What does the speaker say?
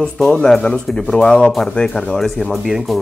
Todos, la verdad, los que yo he probado, aparte de cargadores y demás, vienen con